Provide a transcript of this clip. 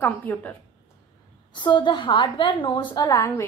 Computer. So the hardware knows a language.